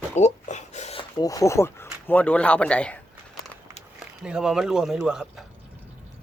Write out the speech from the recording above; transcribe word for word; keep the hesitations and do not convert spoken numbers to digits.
โอ้ โอ้โหหัวโดนราวบันได นี่ครับว่ามันรั่วไม่รั่วครับ